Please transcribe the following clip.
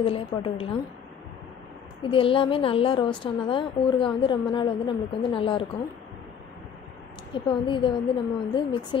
இதில் போட்டுக்கலாம். இது எல்லாமே நல்லா ரோஸ்ட் ஆனால் தான் ஊறுகாய் வந்து ரொம்ப நாள் வந்து நம்மளுக்கு வந்து நல்லாயிருக்கும். இப்போ வந்து இதை வந்து நம்ம வந்து மிக்சியில்.